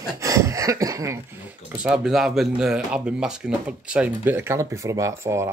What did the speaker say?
Because I've been masking the same bit of canopy for about 4